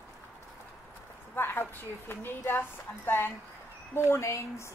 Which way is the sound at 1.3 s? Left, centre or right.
Left.